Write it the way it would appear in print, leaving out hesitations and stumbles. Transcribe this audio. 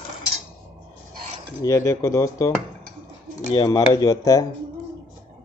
ये देखो दोस्तों, ये हमारा जो हत्था है।